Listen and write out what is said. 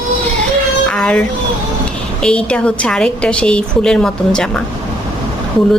আর এইটা হচ্ছে আরেকটা সেই ফুলের মতন জামা, হলুদ।